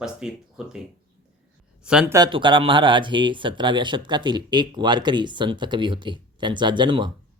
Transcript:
उपस्थित होते. संत तुकाराम महाराज हे 17व्या शतकातील एक वारकरी संत कवी होते. त्यांचा जन्म.